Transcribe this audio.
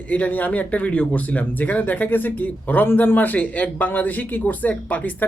এটা নিয়ে আমি একটা ভিডিও করছিলাম, যেখানে দেখা গেছে কি রমজান মাসে এক বাংলাদেশি কি করছে, এক পাকিস্তানি।